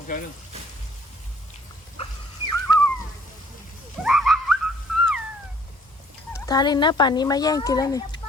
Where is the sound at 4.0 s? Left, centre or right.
Centre.